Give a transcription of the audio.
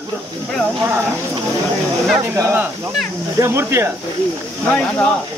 மூர்த்தி.